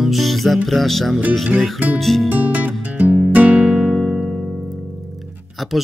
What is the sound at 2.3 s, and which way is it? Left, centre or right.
Music, right.